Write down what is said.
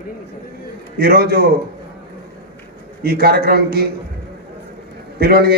ఈరోజు ఈ కార్యక్రమానికి పిలువనిగా.